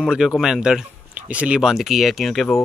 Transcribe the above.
मुर्गे को मैं अंदर इसलिए बंद किया है क्योंकि वो।